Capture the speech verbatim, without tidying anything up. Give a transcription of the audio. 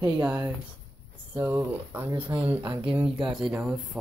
Hey guys, so I'm just playing, I'm giving you guys another.